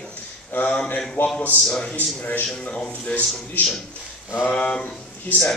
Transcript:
And what was his impression on today's competition? He said,